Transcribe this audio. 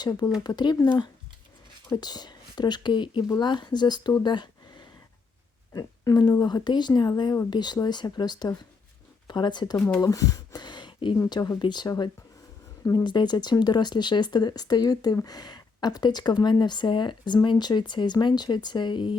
Що було потрібно, хоч трошки і була застуда минулого тижня, але обійшлося просто парацетамолом і нічого більшого. Мені здається, чим доросліше я стаю, тим аптечка в мене все зменшується і зменшується. І